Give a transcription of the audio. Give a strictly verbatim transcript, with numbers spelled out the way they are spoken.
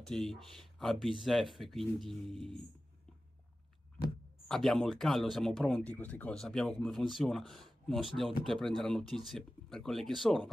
A bizzeffe, quindi abbiamo il callo, siamo pronti a queste cose, sappiamo come funziona, non si devono tutte prendere notizie per quelle che sono.